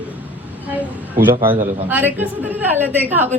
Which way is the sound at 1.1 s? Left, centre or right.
Right.